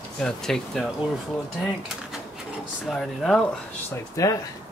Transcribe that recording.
Gotta take the overflow tank, slide it out, just like that.